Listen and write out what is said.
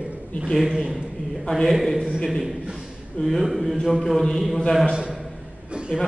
日経平均上げ続けているという状況にございまして、